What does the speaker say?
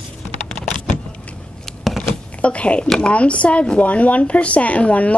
Okay, Mom said 1 1% and 1